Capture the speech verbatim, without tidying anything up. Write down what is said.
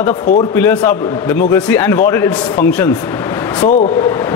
The four pillars of democracy and what are its functions. So.